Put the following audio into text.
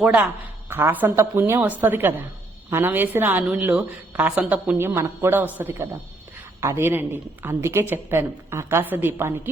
కూడా కాసంత పుణ్యం వస్తుంది కదా. మనం వేసిన ఆ నూనెలో కాసంత పుణ్యం మనకు కూడా వస్తుంది కదా. అదేనండి, అందుకే చెప్పాను ఆకాశ దీపానికి.